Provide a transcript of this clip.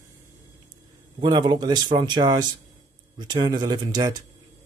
We're going to have a look at this franchise, Return of the Living Dead.